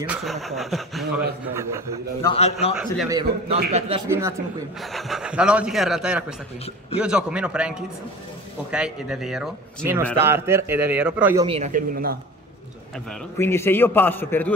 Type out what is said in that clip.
Io non sono d'accordo. No, no, ce li avevo. No, aspetta, adesso vieni un attimo qui. La logica in realtà era questa qui. Io gioco meno Prank-Kids, ok, ed è vero. meno Sì, è vero. Starter, ed è vero. Però io ho Mina che lui non ha. È vero. Quindi se io passo per due